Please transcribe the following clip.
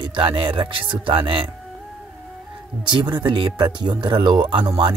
ತಾನೆ ರಕ್ಷಿಸುತ್ತಾನೆ. ಜೀವನದಲ್ಲಿ ಪ್ರತಿಯೊಂದರಲ್ಲೂ ಅನುಮಾನ.